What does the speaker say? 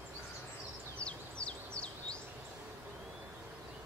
(no speech)